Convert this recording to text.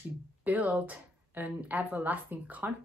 She built an everlasting